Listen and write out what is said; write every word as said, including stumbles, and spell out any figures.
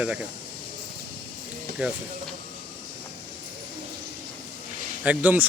দেখেন, ঠিক আছে, একদম।